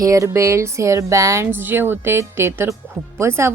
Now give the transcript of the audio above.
Hair belt, hair bands जे होते ते तर खूपच.